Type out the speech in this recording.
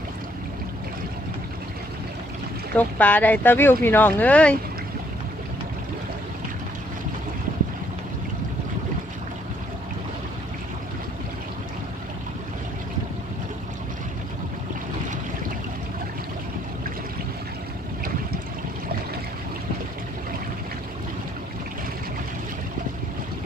ตกปลาได้ตะวิวพี่น้องเอ้ย